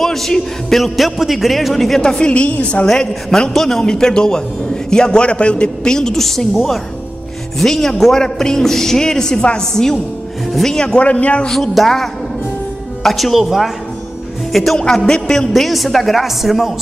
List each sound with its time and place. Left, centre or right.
0.0 s a man's voice: centre
2.0 s a man's voice: centre
3.1 s a man's voice: centre
5.9 s a man's voice: centre
7.5 s a man's voice: centre; by 11.4 s left
11.5 s a man's voice: centre
15.1 s a man's voice: centre
15.5 s a man's voice: centre